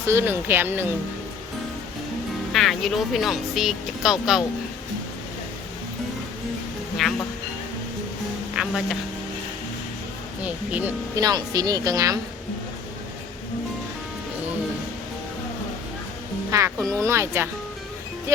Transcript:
ซื้อหนึ่งแถมหนึ่ง 5 ยูโรพี่น้อง 4.99 งามบ่ งามบ่จ้ะ นี่พี่น้องสีนี่ก็งาม ผ้าขนหนูน้อยจ้ะ